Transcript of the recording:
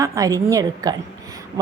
അരിഞ്ഞെടുക്കാൻ.